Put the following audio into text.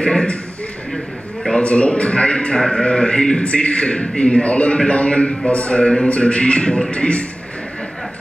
Ja, also Lockerheit hilft sicher in allen Belangen, was in unserem Skisport ist.